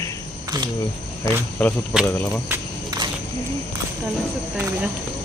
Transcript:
ಅಯ್ಯೋ, ತಲೆ ಸುತ್ತ ಬರ್ತಾ ಇದಲ್ಲಮ್ಮ. ತಲೆ ಸುತ್ತಾ ಇದೆಯಾ?